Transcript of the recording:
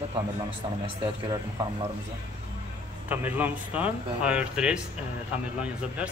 Tamerlan Ustanı məsləhət görərdim xanımlarımıza. Tamerlan Usta, Hair Dress, Tamerlan yaza bilərsiniz.